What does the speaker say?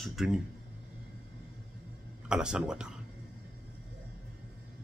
Soutenu Alassane Ouattara.